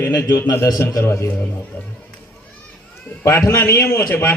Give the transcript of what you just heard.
એને જ્યોતના દર્શન કરવા દેવામાં આવતા. પાઠના નિયમો છે.